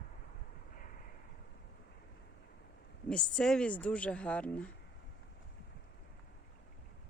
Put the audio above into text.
Місцевість дуже гарна.